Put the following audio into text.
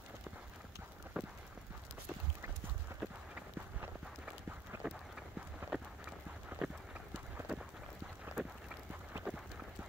(no speech)